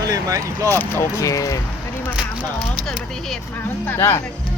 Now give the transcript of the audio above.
ก็เลยมาอีกรอบ โอเค พอดีมาหาหมอเกิดอุบัติเหตุหมามันตัด จ้า